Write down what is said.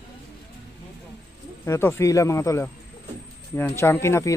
Ito Fila mga tol. Oh. Yan, chunky na Fila.